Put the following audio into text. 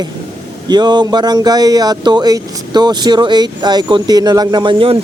Yung barangay 28208 ay konti na lang naman yun.